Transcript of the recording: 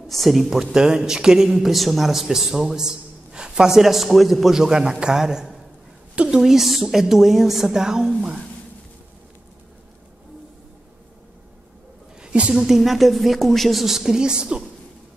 Ser importante, querer impressionar as pessoas, fazer as coisas depois jogar na cara. Tudo isso é doença da alma. Isso não tem nada a ver com Jesus Cristo.